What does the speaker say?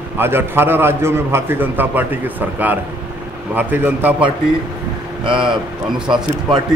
आज 18 राज्यों में भारतीय जनता पार्टी की सरकार है। भारतीय जनता पार्टी अनुशासित पार्टी।